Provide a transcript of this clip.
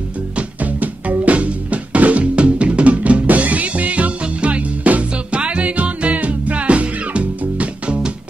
Keeping up the fight, surviving on their pride.